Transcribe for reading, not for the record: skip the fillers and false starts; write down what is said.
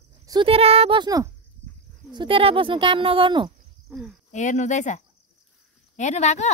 सुतेर बस्नु, सुतेर बस्नु, काम नगर्नु। हेर्नु हुँदैछ, हेर्नु भएको?